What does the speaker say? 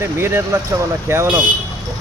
మీ నిర్లక్ష్యం వల్ల కేవలం.